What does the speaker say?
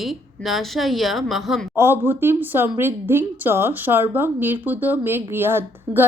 নাশয়াম্যহম। অভূতিম সমৃদ্ধিং চ সর্বং নির্পুত মে গৃহাৎ।